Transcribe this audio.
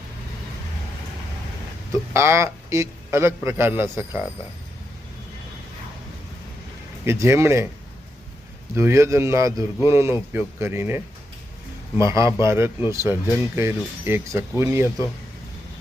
તો આ એક અલગ પ્રકારના સખા હતા કે જેમણે દુર્યોધનના દુર્ગુણોનો ઉપયોગ કરીને મહાભારતનું સર્જન કર્યું. એક શકુની હતો.